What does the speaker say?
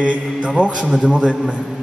Et d'abord, je me demandais, mais